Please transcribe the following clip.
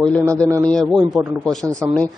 कोई लेना देना नहीं है, वो इंपॉर्टेंट क्वेश्चन हमने।